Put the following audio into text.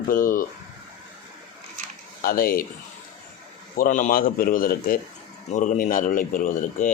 அதை பூரணமாக பெறுவதற்கு, முருகனின் அருளை பெறுவதற்கு.